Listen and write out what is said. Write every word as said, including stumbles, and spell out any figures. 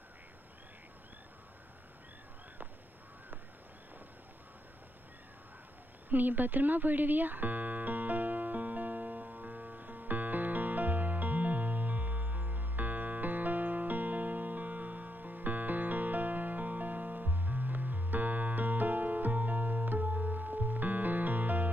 நீ பத்திரமா போயிடுவியா?